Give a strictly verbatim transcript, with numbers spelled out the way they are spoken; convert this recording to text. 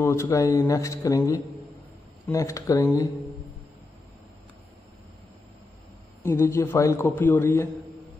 हो चुका है, ये नेक्स्ट करेंगे, नेक्स्ट करेंगे। ये देखिए फाइल कॉपी हो रही है।